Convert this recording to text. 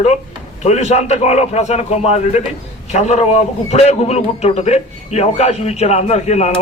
తొలి సంతకంలో ప్రసన్న కుమార్ రెడ్డిది చంద్రబాబుకు ఇప్పుడే గుబులు పుట్టుంటది. ఈ అవకాశం ఇచ్చిన అందరికీ నా.